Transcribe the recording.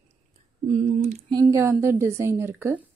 இங்கே வந்து டிசைன் இருக்குது.